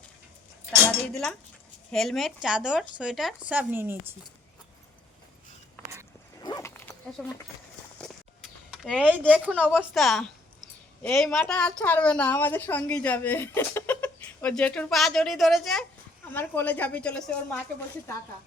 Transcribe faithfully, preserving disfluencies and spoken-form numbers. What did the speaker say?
তালা দিয়ে দিলাম, হেলমেট, চাদর, সোয়েটার সব নিয়ে নিয়েছি। এসো মা। এই দেখুন অবস্থা, এই মাটা আর ছাড়বে না, আমাদের সঙ্গেই যাবে। ও জেঠুর পা জড়িয়ে ধরেছে, আমার কোলে ঝাঁপিয়ে চলেছে, ওর মাকে বলছে টাটা।